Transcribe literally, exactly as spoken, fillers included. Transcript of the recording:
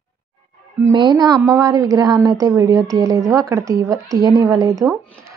Main అమ్మవారి విగ్రహాన్ని అయితే వీడియో తీయలేదు, అక్కడ తీయ తీయనివ్వలేదు.